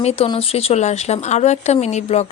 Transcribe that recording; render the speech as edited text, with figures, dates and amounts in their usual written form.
আমি তনুশ্রী চলে আসলাম আরও একটা মিনি ব্লগ।